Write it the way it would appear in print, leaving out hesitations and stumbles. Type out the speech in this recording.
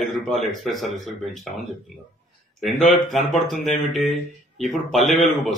5 రూపాయలు ఎక్స్ప్రెస్ సర్వీసులకు పెంచినామని చెప్తున్నారు. రెండో వైపు కనపడుతుంది ఏమిటి? ఇప్పుడు పల్లె వెలుగు బస్సు.